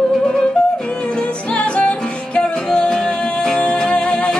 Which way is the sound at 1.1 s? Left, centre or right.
Left.